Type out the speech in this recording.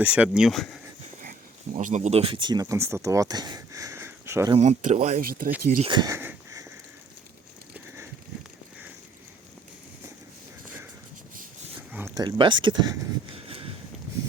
50 днів можна буде офіційно констатувати, що ремонт триває вже третій рік. Готель Бескід.